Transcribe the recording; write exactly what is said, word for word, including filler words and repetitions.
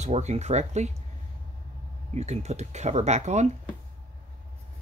Working correctly. You can put the cover back on.